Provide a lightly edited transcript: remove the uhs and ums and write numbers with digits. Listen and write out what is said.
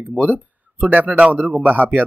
போது ஸோ டெஃபினட்டாக வந்துட்டு ரொம்ப ஹாப்பியாக.